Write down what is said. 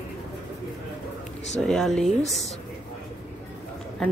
Soya leaves. And.